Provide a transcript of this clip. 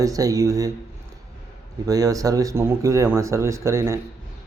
વેચાઈ ગયું છે. એ ભાઈ હવે સર્વિસમાં મૂક્યું છે, હમણાં સર્વિસ કરીને.